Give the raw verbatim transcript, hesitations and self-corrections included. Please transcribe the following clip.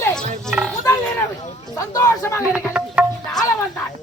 முதல் இரவு சந்தோஷமாக இருங்கள். இந்த ஆள வந்தான்.